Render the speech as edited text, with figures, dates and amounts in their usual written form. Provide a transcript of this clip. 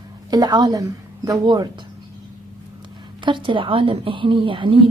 العالم، The World. كرت العالم هني يعني.